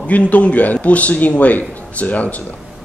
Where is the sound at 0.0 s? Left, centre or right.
Left.